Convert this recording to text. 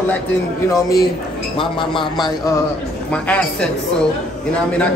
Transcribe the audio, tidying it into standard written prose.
Collecting, you know what I mean, my assets. So, you know what I mean? I